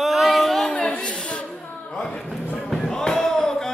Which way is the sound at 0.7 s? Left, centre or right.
Centre.